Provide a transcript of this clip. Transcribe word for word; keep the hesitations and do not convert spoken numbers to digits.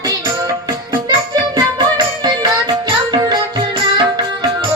Nachana Bharatanatyam Rachana.